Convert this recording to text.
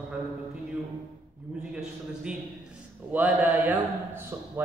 Ta'ala continue using us for this deen. وَلَا.